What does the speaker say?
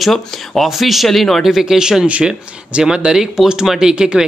છો, officially notification છે, જેમાં દરેક પોસ્ટ માટે એક એક.